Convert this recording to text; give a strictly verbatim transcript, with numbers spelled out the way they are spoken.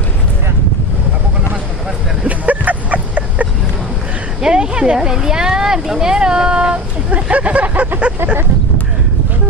Ya dejen de pelear, dinero.